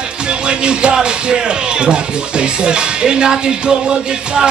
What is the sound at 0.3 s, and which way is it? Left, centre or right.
Music, right.